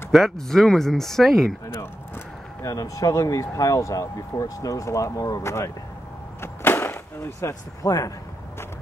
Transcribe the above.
That zoom is insane. I know. And I'm shoveling these piles out before it snows a lot more overnight. At least that's the plan.